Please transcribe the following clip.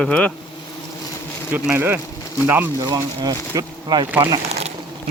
อ จุดใหม่เลย มันดำเดี๋ยวระวังเออจุดไล่ควันอ่ะ